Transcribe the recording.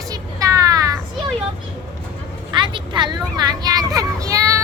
싶다. 시오 여기. 아직 별로 많이 안 안녕.